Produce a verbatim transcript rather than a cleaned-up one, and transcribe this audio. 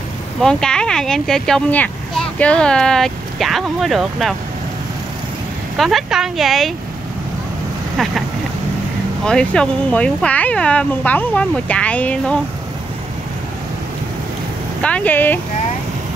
Mua cái hai anh em chơi chung nha. Chứ uh, chở không có được đâu. Con thích con gì? Mùi sung, mùi khoái, mùi bóng quá, mùi chạy luôn. Con gì?